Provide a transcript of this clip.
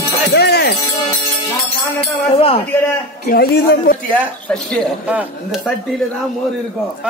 இந்த சட்டியில தான் மோர் இருக்கும்.